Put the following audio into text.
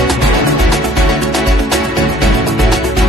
(no speech)